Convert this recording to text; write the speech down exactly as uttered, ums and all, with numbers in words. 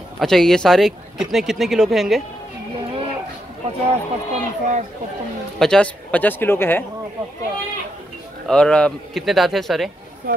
अच्छा, ये सारे कितने कितने किलो के होंगे? पचास, पचपन, साठ, पचपन। पचास पचास किलो के है। हाँ, पक्का। और अ, कितने दांत है सारे?